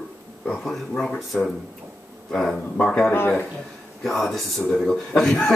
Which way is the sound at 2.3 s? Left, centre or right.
Centre.